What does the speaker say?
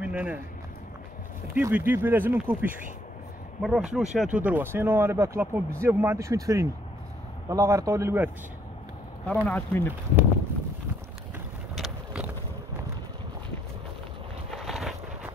من أنا ال début لازم نكوبي شوي، ما نروحش لوش tout droit، sinon على بالك la pente بزاف وما عندكش وين تفريني. والله غير طول الواد رانا عاد وين نبدا.